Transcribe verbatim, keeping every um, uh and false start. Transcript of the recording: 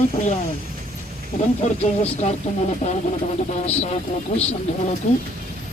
Pria run for Jesus కార్యక్రమంలో పాల్గొన్నటువంటి దైవ సేవకులకు, సంఘములకు.